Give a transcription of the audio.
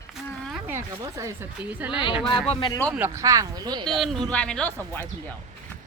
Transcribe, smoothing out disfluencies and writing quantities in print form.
แม่ก็บ่ใส่สติซะเลย เพราะว่าบ่แม่นล้มหรอกข้างไว้เลย หนูตื่นหนูว่าแม่นเราสวายพุ่นแล้ว